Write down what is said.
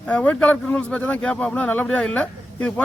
White colour criminals பேச்சை தான் கேட்போம் அப்படின்னா நல்லபடியாக இல்லை. இது.